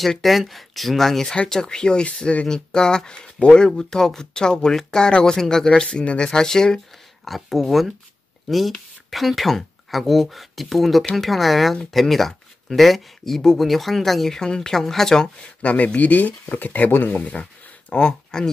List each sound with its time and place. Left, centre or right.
0.2 s speech: centre
5.9 s speech: left
7.2 s speech: centre
15.6 s speech: left